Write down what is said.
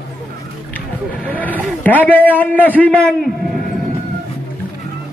Tabe' anna siman.